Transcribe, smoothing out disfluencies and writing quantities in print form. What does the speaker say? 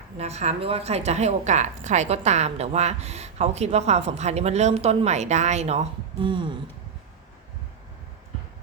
นะคะ ไม่ว่าใครจะให้โอกาสใครก็ตามแต่ว่าเขาคิดว่าความสัมพันธ์นี้มันเริ่มต้นใหม่ได้เนาะ